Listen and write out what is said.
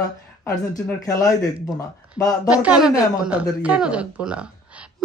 আর্জেন্টিনার খেলাই দেখব না, বা দরকারই না আমার তাদের ইয়ে কেন দেখবো না?